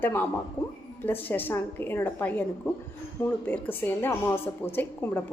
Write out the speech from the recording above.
மாமாக்கும் plus Shashank என்னோடய பையனுக்கும் 3 பேருக்கு சேர்ந்து அமாவாசை பூஜை கும்பிட.